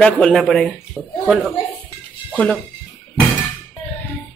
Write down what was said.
खोलना पड़ेगा। खोलो खोलो।